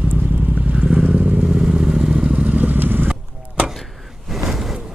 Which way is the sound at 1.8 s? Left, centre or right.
Right.